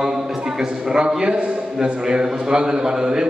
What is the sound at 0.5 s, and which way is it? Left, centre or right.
A man's voice, centre.